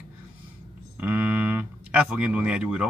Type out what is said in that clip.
El fog indulni egy új.